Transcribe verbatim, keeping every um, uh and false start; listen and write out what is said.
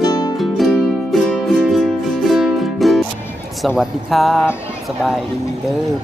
สวัสดีครับ สบายดีเด้อ